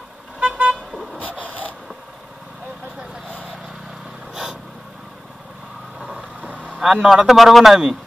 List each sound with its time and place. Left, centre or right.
0.4 s vehicle: right
1.4 s a sound: left
6.1 s vehicle: right
6.8 s a man's voice: centre